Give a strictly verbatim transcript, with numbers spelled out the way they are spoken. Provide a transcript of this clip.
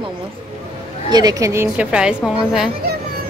मोमोज। ये देखें जी, इनके फ्राइज मोमोज हैं।